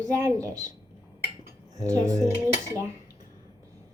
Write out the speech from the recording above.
Güzeldir. Evet. Kesinlikle.